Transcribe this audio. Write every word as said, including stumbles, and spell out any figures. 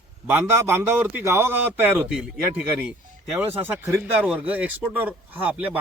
बांधा बांधावरती गावागावात तयार होतील या ठिकाणी, त्यावेळेस असा खरीददार वर्ग, एक्सपोर्टर हा आपल्या.